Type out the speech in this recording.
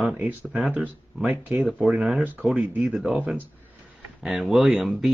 H. the Panthers, Mike K. the 49ers, Cody D. the Dolphins, and William B.